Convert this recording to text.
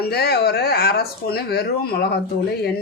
வந்து ஒரு அரை ஸ்பூனு வெறும் மிளகாத்தூள்.